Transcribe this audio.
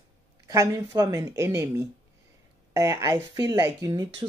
coming from an enemy, I feel like you need to